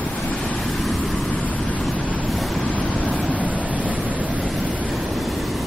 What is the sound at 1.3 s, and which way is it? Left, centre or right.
Vehicle, left.